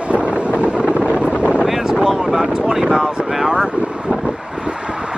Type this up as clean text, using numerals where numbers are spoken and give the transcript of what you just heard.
Wind's blowing about 20 miles an hour.